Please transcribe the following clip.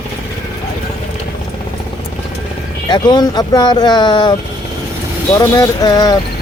এখন আপনার গরমের।